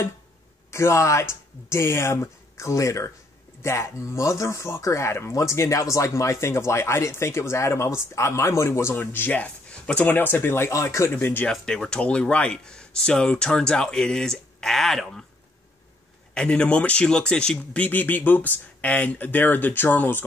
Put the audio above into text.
God damn glitter. That motherfucker Adam. Once again, that was like my thing of like, I didn't think it was Adam. My money was on Jeff. But someone else had been like, oh, it couldn't have been Jeff. They were totally right. So turns out it is Adam. And then the moment she looks in, she beep, beep, beep, boops, and there are the journals.